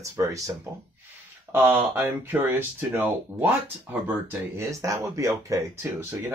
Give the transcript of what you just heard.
It's very simple. I'm curious to know what her birthday is. That would be okay too. So you'd